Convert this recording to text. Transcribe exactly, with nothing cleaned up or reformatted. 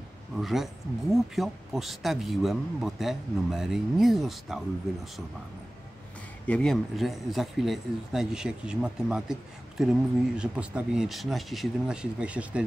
że głupio postawiłem, bo te numery nie zostały wylosowane. Ja wiem, że za chwilę znajdzie się jakiś matematyk, który mówi, że postawienie trzynaście, siedemnaście, dwadzieścia cztery,